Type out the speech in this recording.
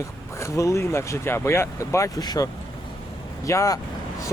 Хвилинах життя. Бо я бачу, що я.